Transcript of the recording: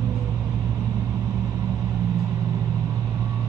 (no speech)